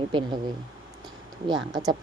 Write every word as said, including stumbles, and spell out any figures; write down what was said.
ไม่เป็นเลย ทุกอย่างก็จะ